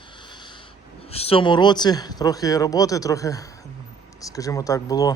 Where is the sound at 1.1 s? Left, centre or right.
Centre.